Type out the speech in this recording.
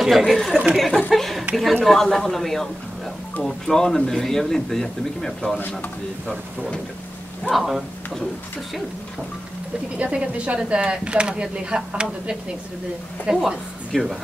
Det kan nog alla hålla med om. Och planen nu är väl inte jättemycket mer plan än att vi tar lite frågor. Typ. Ja, Och så. Så shoot. Jag tänker att vi kör lite gammal hederlig handuppräckning så det blir rättvist. Gud vad.